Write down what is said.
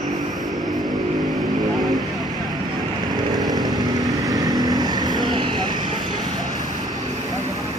(no speech)